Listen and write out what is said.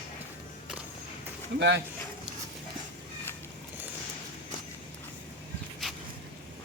Bye.